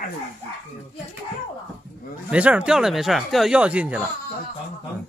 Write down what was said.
没事，掉了没事，掉药进去了。